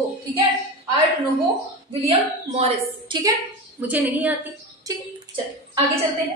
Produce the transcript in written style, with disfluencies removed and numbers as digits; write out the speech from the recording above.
ठीक है, art novo William Morris, ठीक है, मुझे नहीं आती, ठीक है, चल आगे चलते हैं।